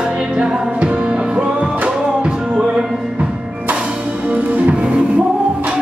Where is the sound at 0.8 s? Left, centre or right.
Right.